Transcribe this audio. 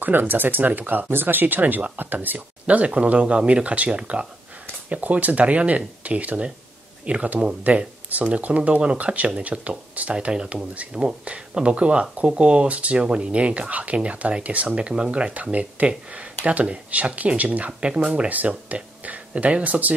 苦難挫折なりとか難しいチャレンジはあったんですよ。なぜこの動画を見る価値があるか。いや、こいつ誰やねんっていう人ね、いるかと思うんで、そのね、この動画の価値をね、ちょっと伝えたいなと思うんですけども、僕は高校卒業後に2年間派遣で働いて300万ぐらい貯めて、で、あとね、借金を自分で800万ぐらい背負って、で、大学卒